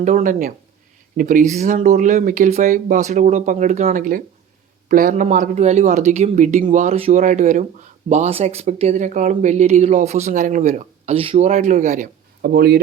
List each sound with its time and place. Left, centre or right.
0.0 s speech: right